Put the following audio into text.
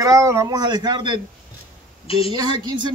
Grados, vamos a dejar de 10 a 15.